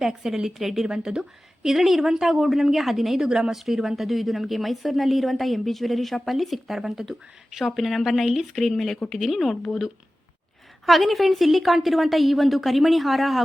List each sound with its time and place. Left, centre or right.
0.0 s a woman's voice: centre
3.2 s speech: centre
3.5 s a woman's voice: centre
8.5 s a woman's voice: centre
10.8 s a woman's voice: centre